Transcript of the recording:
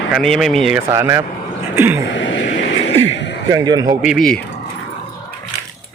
คันนี้ไม่มีเอกสารนะครับ เครื่องยนต์ 6BB.